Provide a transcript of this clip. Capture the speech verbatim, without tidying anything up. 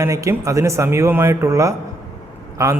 യ്ക്കും അതിന് സമീപമായിട്ടുള്ള.